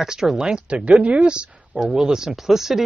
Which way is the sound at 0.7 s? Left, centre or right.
Right.